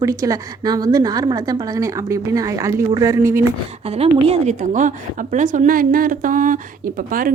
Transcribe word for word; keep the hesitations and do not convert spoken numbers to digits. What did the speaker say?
பிடிக்கல, நான் வந்து நார்மலாக தான் பழகினேன் அப்படி இப்படின்னு அள்ளி விடுறாரு நிவின். அதெல்லாம் முடியாதுடி தங்கம், அப்படிலாம் சொன்னால் என்ன அர்த்தம்? இப்போ பாருங்க.